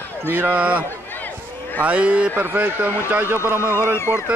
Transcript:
Mira, ahí perfecto el muchacho, pero mejor el portero.